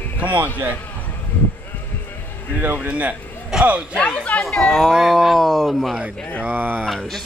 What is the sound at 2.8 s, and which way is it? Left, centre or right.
Speech, right.